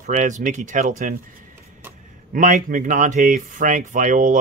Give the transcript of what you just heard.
Perez, Mickey Tettleton, Mike Magnante, Frank Viola,